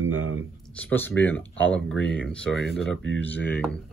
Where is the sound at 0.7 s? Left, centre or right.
Centre.